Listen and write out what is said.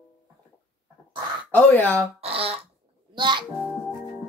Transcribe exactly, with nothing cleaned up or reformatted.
Oh yeah.